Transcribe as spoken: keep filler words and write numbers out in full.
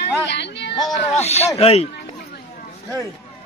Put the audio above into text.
ஏய்.